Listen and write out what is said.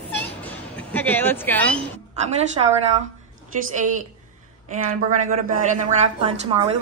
Okay, let's go. I'm going to shower now. Just ate, and we're going to go to bed, and then we're going to have fun tomorrow with